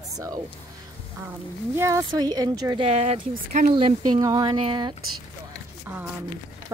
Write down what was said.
So yeah, so he injured it. He was kind of limping on it.